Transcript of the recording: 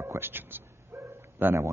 Questions. Then I won't.